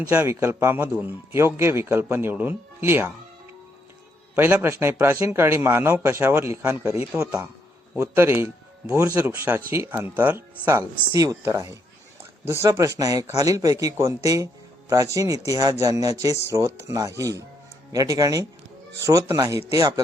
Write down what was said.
च्या विकल्पामधून योग्य विकल्प निवडून लिहा. पहिला प्रश्न आहे, प्राचीन काळी मानव कशावर लिखाण करीत होता? उत्तर येईल भूर्ज वृक्षाची आंतरसाल. सी उत्तर आहे. दुसरा प्रश्न आहे, खालीलपैकी कोणते प्राचीन इतिहास जाणण्याचे स्रोत नाही? या ठिकाणी स्रोत नाही ते आपल्याला.